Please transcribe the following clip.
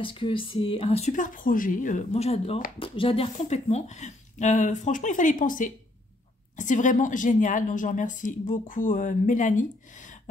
Parce que c'est un super projet. Moi j'adore, j'adhère complètement. Franchement, il fallait y penser. C'est vraiment génial. Donc je remercie beaucoup Mélanie.